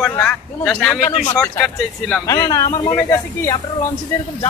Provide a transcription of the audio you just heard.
না, জাস্ট আমি একটু শর্টকাট চেয়েছিলাম। না না না, আমার মনে হইতাছে কি আপনারা লঞ্চে যেরকম।